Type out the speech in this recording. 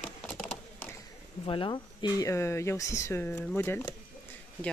Voilà. Et il y a aussi ce modèle.